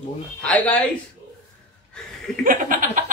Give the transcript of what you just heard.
Hi guys.